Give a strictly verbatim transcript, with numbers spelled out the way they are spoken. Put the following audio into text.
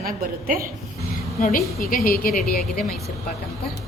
ಚೆನ್ನಾಗಿ ಬರುತ್ತೆ. ನೋಡಿ, ಈಗ ಹೇಗೆ ರೆಡಿಯಾಗಿದೆ ಮೈಸೂರು ಪಾಕ್ ಅಂತ.